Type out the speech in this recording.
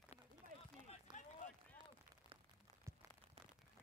Mumbai FC.